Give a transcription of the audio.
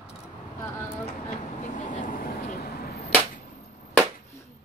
I'll pick that up. Okay.